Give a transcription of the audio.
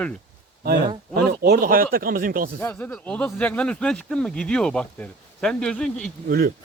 Aynen. Hani orada hayatta kalması imkansız. Ya zaten oda sıcaklığının üstüne çıktın mı gidiyor o bakteri. Sen diyorsun ki Ölüyor.